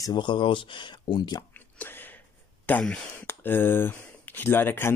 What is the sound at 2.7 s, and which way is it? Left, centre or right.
A man's voice, left.